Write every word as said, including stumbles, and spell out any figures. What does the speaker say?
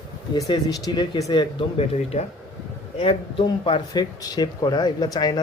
SS স্টিলের কেসে একদম ব্যাটারিটা একদম পারফেক্ট শেপ করা। এগুলা চায়না।